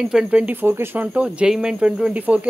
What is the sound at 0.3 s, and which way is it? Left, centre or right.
Speech, right.